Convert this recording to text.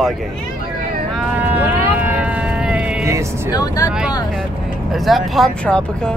These two. No, not Bob. Is that Poptropica?